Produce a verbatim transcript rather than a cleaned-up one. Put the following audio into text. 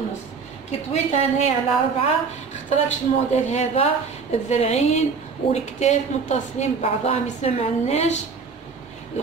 ونص. كي طويتها هنايا على أربعة، خطراكش الموديل هذا الذرعين والكتاف متصلين ببعضهم، يسمى ما عندناش.